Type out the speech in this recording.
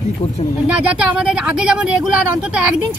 না, যাতে আমাদের আগে যেমন রেগুলার অন্তত একদিন।